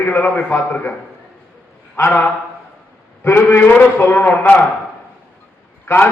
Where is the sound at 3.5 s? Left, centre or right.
Left.